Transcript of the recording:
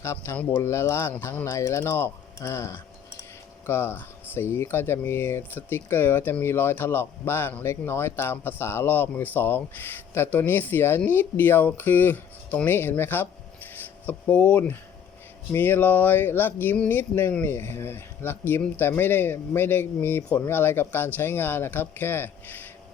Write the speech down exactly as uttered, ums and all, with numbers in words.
ครับทั้งบนและล่างทั้งในและนอกอ่า ก็สีก็จะมีสติกเกอร์ก็จะมีรอยถลอกบ้างเล็กน้อยตามภาษารอกมือสอง แต่ตัวนี้เสียนิดเดียวคือตรงนี้เห็นไหมครับ spool มีรอยลักยิ้มนิดนึงนี่เห็นไหมลักยิ้มแต่ไม่ได้ไม่ได้มีผลอะไรกับการใช้งานนะครับ แค่